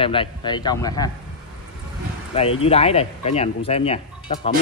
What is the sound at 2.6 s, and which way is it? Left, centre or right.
A man's voice, centre.